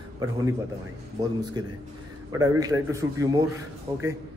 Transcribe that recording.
पर हो नहीं पाता भाई, बहुत मुश्किल है। But I will try to shoot you more, okay.